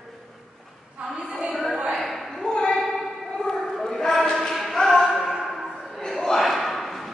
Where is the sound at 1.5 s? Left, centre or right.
Centre.